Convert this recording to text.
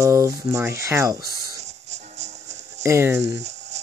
Of my house. And